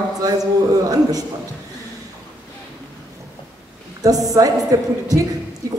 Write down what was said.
Sei so angespannt. Dass seitens der Politik die